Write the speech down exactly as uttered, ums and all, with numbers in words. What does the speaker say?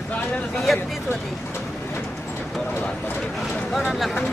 मी एकटीच होती. कोणाला.